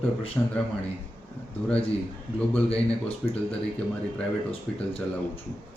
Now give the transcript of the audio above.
Doctor Prashant Ramani, Dhoraji global gynaec hospital તરીકે મારી private hospital ચલાવું છું.